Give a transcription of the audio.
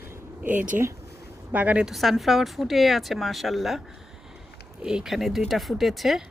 এই যে বাগানে তো সানফ্লাওয়ার ফুটে আছে মাশাল্লাহ, এইখানে দুইটা ফুটেছে।